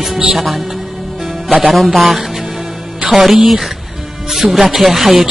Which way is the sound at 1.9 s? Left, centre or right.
Centre.